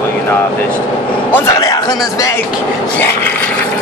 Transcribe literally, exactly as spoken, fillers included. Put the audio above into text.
Nachricht. Unsere Lehrerin ist weg! Yeah!